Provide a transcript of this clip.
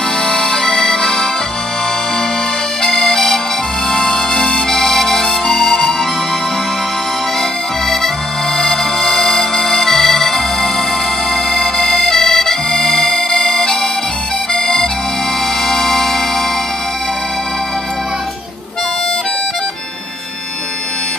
(no speech)